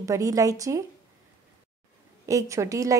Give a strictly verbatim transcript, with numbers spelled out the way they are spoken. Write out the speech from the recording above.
बड़ी इलायची, एक छोटी इलायची।